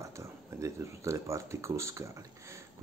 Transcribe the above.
Vedete tutte le parti cruscali.